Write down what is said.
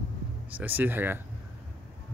Sii hagaa.